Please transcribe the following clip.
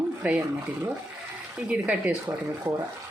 Fry అనమాట. ఇదిగో ఇంక ఇది కట్టేసుకోవటమే కూర.